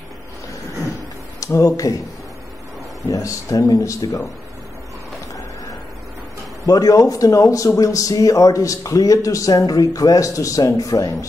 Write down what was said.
Okay, yes, 10 minutes to go. What you often also will see are these clear to send request to send frames.